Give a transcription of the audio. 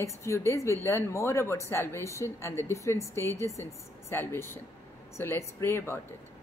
Next few days we'll learn more about salvation and the different stages in salvation. So let's pray about it.